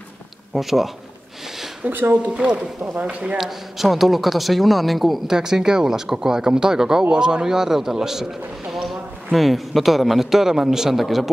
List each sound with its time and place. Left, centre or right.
0.6 s a man's voice: centre
1.9 s speech: right
2.3 s speech: centre
2.8 s speech: right
3.3 s a man's voice: centre
5.3 s speech: centre